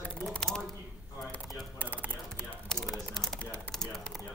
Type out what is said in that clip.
Like, what are you? Alright, yeah, whatever, yeah, I'm bored of this now. Yeah.